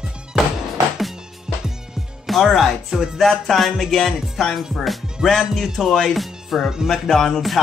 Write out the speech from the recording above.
Alright, so it's that time again. It's time for brand new toys for McDonald's.